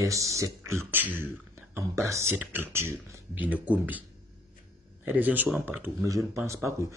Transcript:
Cette culture, embrasse cette culture. Guinée Kombi. Il y a des insolents partout, mais je ne pense pas que